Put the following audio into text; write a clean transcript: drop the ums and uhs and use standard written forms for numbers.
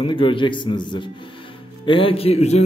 göreceksinizdir. Eğer ki üzerine